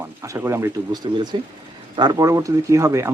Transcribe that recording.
আশা করি আমরা একটু বুঝতে পেরেছি। তার পরবর্তীতে কি হবে?